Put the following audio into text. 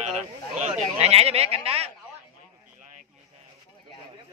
Nhảy nhảy cho biết cạnh đá.